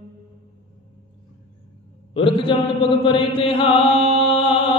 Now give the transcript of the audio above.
पुरख जवन पग परे तिहारे,